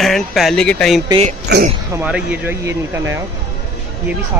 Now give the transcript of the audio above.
And पहले के time पे हमारा ये जो है ये नहीं था नया, ये भी।